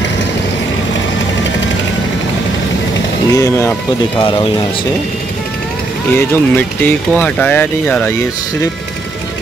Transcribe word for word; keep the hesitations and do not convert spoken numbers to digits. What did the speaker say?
ये मैं आपको दिखा रहा हूँ यहाँ से, ये जो मिट्टी को हटाया नहीं जा रहा, ये सिर्फ।